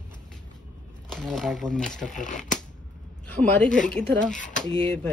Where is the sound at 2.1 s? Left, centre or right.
Left.